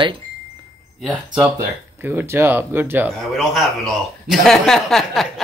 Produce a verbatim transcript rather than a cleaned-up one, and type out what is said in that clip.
Right? Yeah, it's up there. Good job, good job. Uh, we don't have it all.